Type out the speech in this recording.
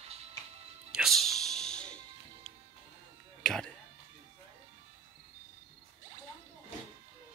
Yes! Got it.